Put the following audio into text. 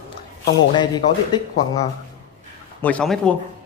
Phòng ngủ này thì có diện tích khoảng 16 m².